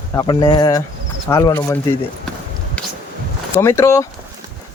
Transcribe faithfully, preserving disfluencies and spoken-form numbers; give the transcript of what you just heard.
આપણને હાલવાનું મન થઈ જાય. તો મિત્રો.